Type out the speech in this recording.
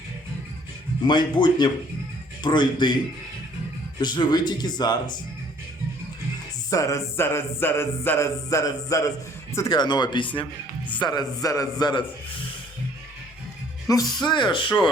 Майбутнє пройди. Живи тільки зараз. Зараз, зараз, зараз, зараз, зараз, зараз. Це така нова пісня. Зараз, зараз, зараз. Ну все, що?